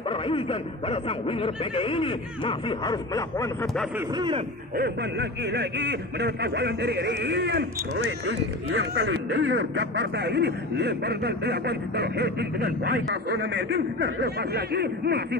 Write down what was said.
Berikan pada sang winger PK ini masih harus melakukan sebuah sisiran. Umpan lagi-lagi menurut kawalan dari Rian. Heading yang kali New Jakarta ini lebar dan dilakukan terheading dengan baik zona Merkin terlepas lagi masih.